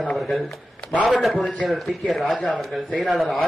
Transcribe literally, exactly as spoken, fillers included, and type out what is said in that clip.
அவர்கள், மாவட்ட பொதுச் செயலர் பி கே ராஜா அவர்கள், செயலாளர் ஆர்.